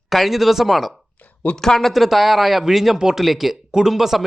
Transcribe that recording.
കഴിഞ്ഞ ദിവസമാണ് ഉദ്ഘാടനത്തിന് തയ്യാറായ വിഴിഞ്ഞം പോർട്ടിലേക്ക് കുടുംബസമേതം.